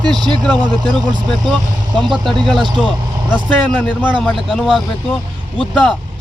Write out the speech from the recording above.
ಅತಿ ಶೀಘ್ರವಾಗಿ ತೆರವುಗೊಳಿಸಬೇಕು. 90 ಅಡಿಗಳಷ್ಟು ರಸ್ತೆಯನ್ನು ನಿರ್ಮಾಣ ಮಾಡಲಿಕ್ಕೆ ಅನುವಾಗಬೇಕು. ಉದ್ದ.